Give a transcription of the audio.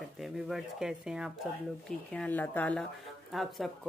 करते हैं। व्यूअर्स कैसे हैं आप सब लोग? ठीक हैं? अल्लाह ताला आप सबको।